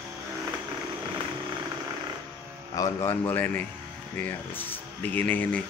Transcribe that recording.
Kawan-kawan boleh nih, ini harus digini ini.